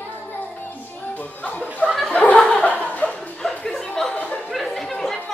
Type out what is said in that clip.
90원.